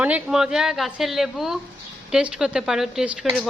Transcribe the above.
অনেক মজা গাছের লেবু, টেস্ট করতে পারো, টেস্ট করে।